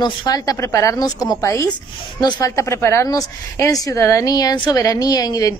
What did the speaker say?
Nos falta prepararnos como país, nos falta prepararnos en ciudadanía, en soberanía, en identidad.